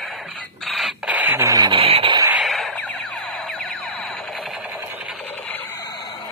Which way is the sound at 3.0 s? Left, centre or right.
Centre.